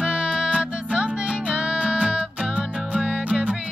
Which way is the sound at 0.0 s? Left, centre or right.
Right.